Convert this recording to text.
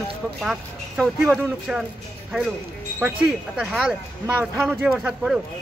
પાક સૌથી વધુ નુકસાન થયેલું. પછી અત્યારે હાલ માવઠાનો જે વરસાદ પડ્યો.